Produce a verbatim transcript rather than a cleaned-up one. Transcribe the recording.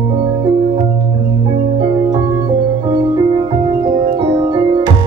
(no speech)